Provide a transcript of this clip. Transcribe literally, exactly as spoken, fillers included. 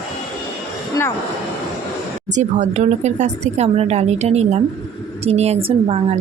নাও। যে ভদ্রলোকের কাছ থেকে আমরা ডালিটা নিলাম, তিনি একজন বাঙালি।